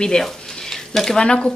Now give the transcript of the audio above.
Video. Lo que van a ocupar.